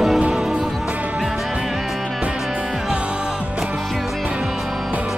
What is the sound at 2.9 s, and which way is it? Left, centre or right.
Music, centre.